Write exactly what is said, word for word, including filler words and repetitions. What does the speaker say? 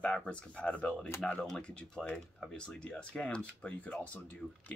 Backwards compatibility. Not only could you play, obviously, D S games, but you could also do